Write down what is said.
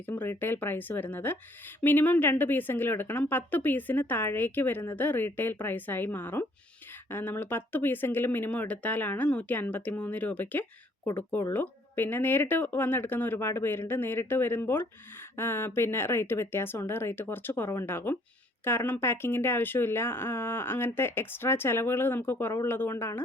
Retail price വരുന്നത്. Minimum 2 പീസെങ്കിലും എടുക്കണം. 10 പീസിന് താഴേക്ക് വരുന്നത് റീറ്റെയിൽ പ്രൈസായി മാറും. നമ്മൾ 10 പീസെങ്കിലും മിനിമം എടുത്താലാണ് 153 രൂപയ്ക്ക് കൊടുക്കുകയുള്ളൂ. പിന്നെ നേരിട്ട് വന്നെടുക്കുന്ന ഒരുപാട് പേരുണ്ട്. നേരിട്ട് വരുമ്പോൾ പിന്നെ റേറ്റ് വ്യത്യാസമുണ്ട്, റേറ്റ് കുറച്ച് കുറവുണ്ടാകും. കാരണം പാക്കിങ്ങിന്റെ ആവശ്യമില്ല, അങ്ങനത്തെ എക്സ്ട്രാ ചിലവുകൾ നമുക്ക് കുറവുള്ളത് കൊണ്ടാണ്.